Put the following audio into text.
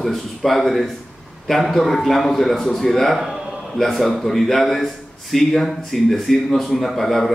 De sus padres, tantos reclamos de la sociedad, las autoridades sigan sin decirnos una palabra.